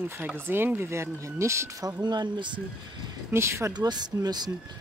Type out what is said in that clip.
Fall gesehen, wir werden hier nicht verhungern müssen, nicht verdursten müssen.